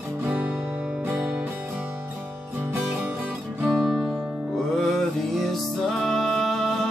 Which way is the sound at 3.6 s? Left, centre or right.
Centre.